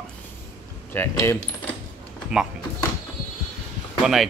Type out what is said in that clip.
Chạy êm, mỏng. Con này.